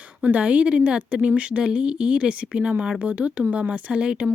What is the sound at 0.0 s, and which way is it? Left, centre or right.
A woman's voice, right.